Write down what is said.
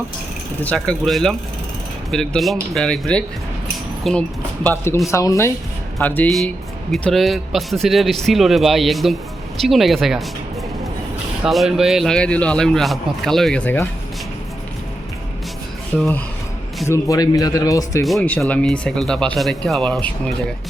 এতে চাকা ঘুরাইলাম, ব্রেক ধরলাম, ডাইরেক্ট ব্রেক, কোনো বাড়তি কোনো সাউন্ড নাই। আর যেই ভিতরে পাঁচটা সিটের ছিল রে ভাই, একদম চিকন হয়ে গেছে গা। আলামিন ভাই লাগাই দিল, আলামিন ভাই হাত মাত কালো হয়ে গেছে গা। তো কিছুক্ষণ পরে মিলাদের ব্যবস্থা হইব ইনশাল্লাহ। আমি সাইকেলটা বাসা রেখে আবার আসবো ওই জায়গায়।